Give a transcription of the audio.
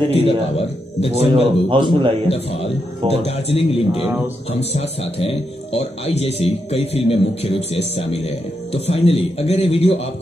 The Power, the Jungle Book, Housefull आई है। The Fall, the Darjeeling Limited, हम साथ साथ हैं और आई जैसी कई फिल्में मुख्य रूप से शामिल है। तो फाइनली अगर ये वीडियो आपको